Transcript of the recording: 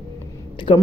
Det gør.